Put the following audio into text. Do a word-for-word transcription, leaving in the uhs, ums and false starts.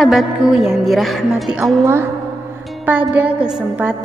Sahabatku yang dirahmati Allah, pada kesempatan